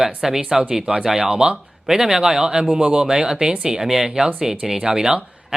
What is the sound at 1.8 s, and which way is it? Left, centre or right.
Speech, centre.